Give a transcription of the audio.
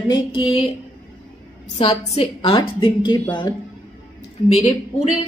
के 7 से 8 दिन के बाद मेरे पूरे